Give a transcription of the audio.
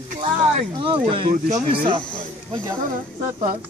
Ah ouais, tu as vu ça? Regarde. Voilà, ça passe.